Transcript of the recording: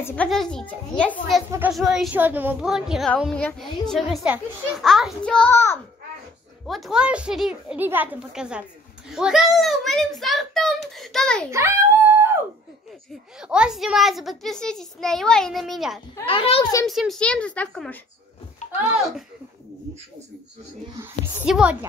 Подождите, я сейчас покажу еще одному блогеру, а у меня еще в гостях. Артем! Вот хочешь ребятам показаться? Вот. Hello, my name is Артем. Давай. Hello! Он снимается, подпишитесь на его и на меня. Орел 777, заставка Маша. Сегодня.